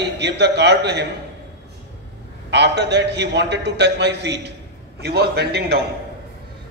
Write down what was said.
Gave the card to him. After that, he wanted to touch my feet. He was bending down.